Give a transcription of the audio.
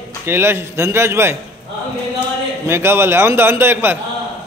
કૈલાશ ધનરાજભાઈ મેઘાવાલે. આવો તો એક વાર.